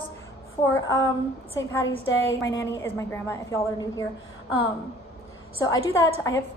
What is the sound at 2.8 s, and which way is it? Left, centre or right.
A woman's voice, centre.